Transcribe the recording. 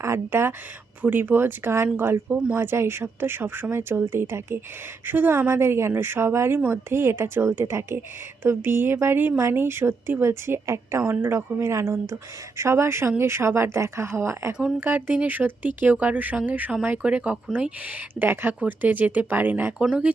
আড্ডা, ভুরিভোজ, গান, গল্প, মজা এসব তো সবসময় চলতেই থাকে। শুধু আমাদের কেন, সবারই মধ্যেই এটা চলতে থাকে। তো বিয়েবাড়ি মানেই সত্যি বলছি একটা অন্য রকমের আনন্দ, সবার সঙ্গে সবার দেখা হওয়া। এখনকার দিনে সত্যি কেউ কারোর সঙ্গে সময় করে কখনোই দেখা করতে যেতে পারে না কোনো কিছু।